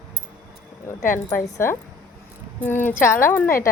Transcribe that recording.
10 పైసా. చాలా ఉన్నాయి.